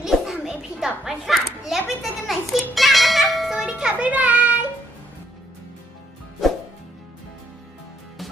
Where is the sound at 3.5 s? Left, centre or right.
Centre.